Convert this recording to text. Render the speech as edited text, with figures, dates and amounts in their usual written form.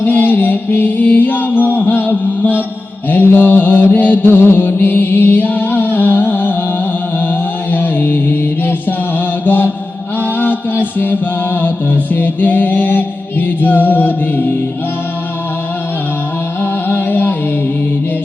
প্রিয় মোহাম্মদ এলো রে দুনিয়ায় রে সাগর আকাশে বাতাসে দেখবি যদি আয় রে।